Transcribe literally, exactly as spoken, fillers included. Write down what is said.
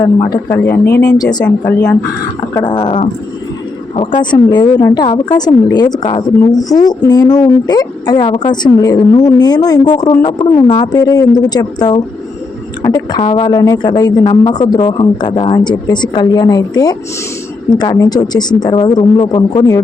అనమాట కళ్యాణ్. నేనేం చేశాను కళ్యాణ్, అక్కడ అవకాశం లేదు అంటే అవకాశం లేదు కాదు, నువ్వు నేను ఉంటే అది అవకాశం లేదు, నువ్వు నేను ఇంకొకరు ఉన్నప్పుడు నువ్వు నా పేరే ఎందుకు చెప్తావు అంటే కావాలనే కదా, ఇది నమ్మక ద్రోహం కదా అని చెప్పేసి కళ్యాణ్ అయితే ఇంకా నుంచి వచ్చేసిన తర్వాత రూమ్లో పనుకొని.